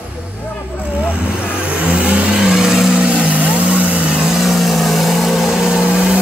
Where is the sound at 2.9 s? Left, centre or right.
Centre.